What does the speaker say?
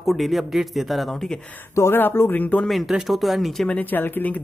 आपको daily updates देता रहता हूँ, ठीक है। तो अगर आप लोग रिंगटोन में इंटरेस्ट हो तो यार नीचे मैंने चैनल की लिंक।